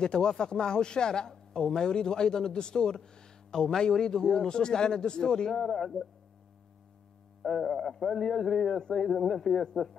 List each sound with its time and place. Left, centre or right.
0.0 s a man's voice: left
5.5 s speech: centre
7.4 s speech: centre
8.2 s a man's voice: centre
9.0 s speech: centre